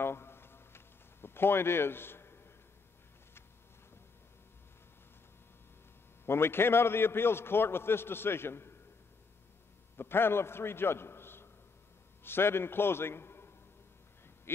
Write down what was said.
Now, the point is, when we came out of the appeals court with this decision, the panel of three judges said in closing,